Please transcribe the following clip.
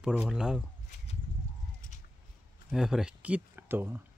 Por los lados. Es fresquito.